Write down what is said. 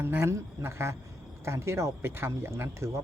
งนั้นนะคะ การที่เราไปทำอย่างนั้นถือว่า